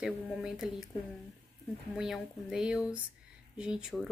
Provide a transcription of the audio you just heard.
Teve um momento ali em comunhão com Deus, a gente orou.